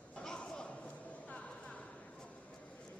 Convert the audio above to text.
Last one.